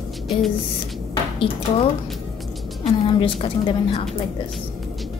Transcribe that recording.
Is equal, and then I'm just cutting them in half like this.